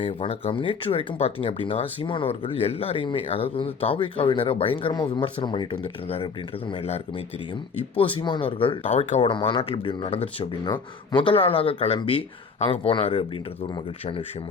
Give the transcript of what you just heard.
வணக்கம். நேற்று வரைக்கும் பார்த்தீங்க அப்படின்னா சீமான் அவர்கள் எல்லாரையுமே, அதாவது வந்து தாவேக்காவினரை பயங்கரமாக விமர்சனம் பண்ணிட்டு வந்துட்டு இருந்தார் அப்படின்றது நம்ம எல்லாருக்குமே தெரியும். இப்போ சீமான் அவர்கள் தவெகவோட மாநாட்டில் இப்படி ஒன்று நடந்துருச்சு அப்படின்னா முதல் ஆளாக கிளம்பி அங்கே போனார் அப்படின்றது ஒரு மகிழ்ச்சியான விஷயம்.